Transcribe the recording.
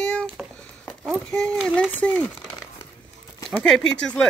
Okay, let's see. Okay, Peaches, look.